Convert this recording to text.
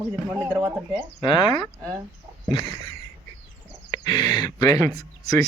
నిద్రపోతుంటే. Friends.